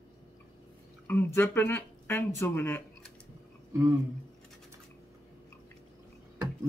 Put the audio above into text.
I'm dipping it and doing it.